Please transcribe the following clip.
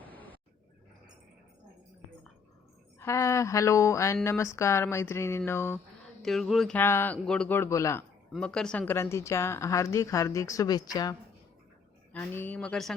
हा, hello and नमस्कार मैत्रिणींनो. तिळगुळ घ्या, गोड गोड बोला. मकर संक्रांतीच्या हार्दिक हार्दिक शुभेच्छा. आणि मकर.